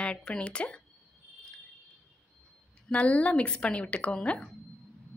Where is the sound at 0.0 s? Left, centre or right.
Centre.